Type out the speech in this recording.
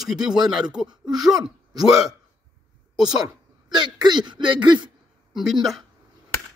Discuter, voit un haricot jaune, joueur, au sol. Les cris, les griffes, Mbinda.